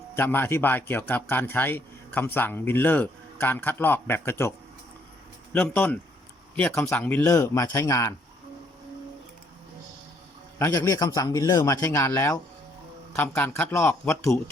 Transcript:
จะมาอธิบายเกี่ยวกับการใช้คำสั่ง Mirror การคัดลอกแบบกระจก เริ่มต้นเรียกคำสั่ง Mirror มาใช้งาน หลังจากเรียกคำสั่ง Mirror มาใช้งานแล้วทำการคัดลอกวัตถุ